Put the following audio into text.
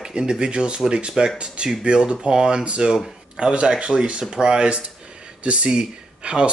Individuals would expect to build upon. So I was actually surprised to see how